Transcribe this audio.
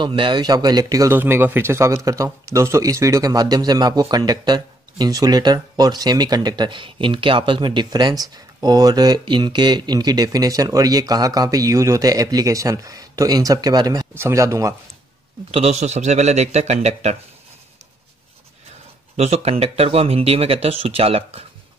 तो मैं आयुष आपका इलेक्ट्रिकल दोस्त में एक बार फिर से स्वागत करता हूं। दोस्तों इस वीडियो के माध्यम से मैं आपको कंडक्टर, इंसुलेटर और सेमी कंडक्टर इनके आपस में डिफरेंस और इनकी डेफिनेशन और ये कहाँ कहाँ पे यूज होते हैं एप्लीकेशन, तो इन सब के बारे में समझा दूंगा। तो दोस्तों सबसे पहले देखते हैं कंडक्टर। दोस्तों कंडक्टर को हम हिंदी में कहते हैं सुचालक।